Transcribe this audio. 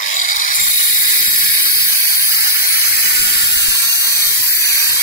(no speech)